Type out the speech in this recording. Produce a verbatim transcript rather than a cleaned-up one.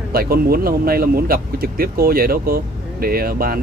Tại con muốn là hôm nay là muốn gặp trực tiếp cô vậy đó cô, để bàn.